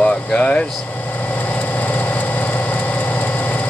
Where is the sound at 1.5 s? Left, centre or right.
Left.